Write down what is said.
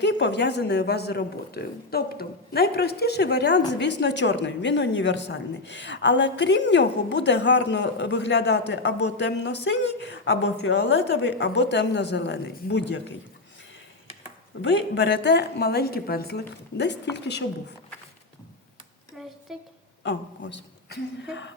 Який пов'язаний у вас з роботою. Тобто, найпростіший варіант, звісно, чорний, він універсальний. Але крім нього буде гарно виглядати або темно-синій, або фіолетовий, або темно-зелений, будь-який. Ви берете маленький пензлик, десь тільки що був. Простить. О, ось.